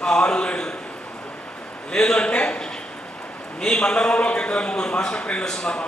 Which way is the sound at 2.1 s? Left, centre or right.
Centre.